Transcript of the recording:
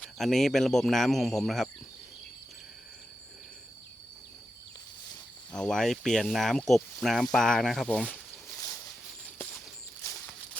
อันนี้เป็นระบบน้ำของผมนะครับ เอาไว้เปลี่ยนน้ำกบน้ำปลานะครับผม